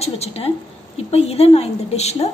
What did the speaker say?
வச்சுட்டேன். இப்போ இதை நான் இந்த டிஷ்ஷில்